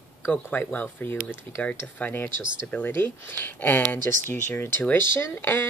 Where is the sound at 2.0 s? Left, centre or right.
Left.